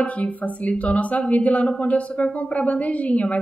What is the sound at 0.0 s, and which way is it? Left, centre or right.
A woman's voice, left.